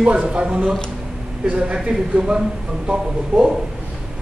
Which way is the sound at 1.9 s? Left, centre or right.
Centre.